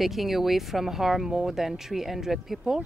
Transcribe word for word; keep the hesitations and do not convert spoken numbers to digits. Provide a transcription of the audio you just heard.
Taking away from harm more than three hundred people.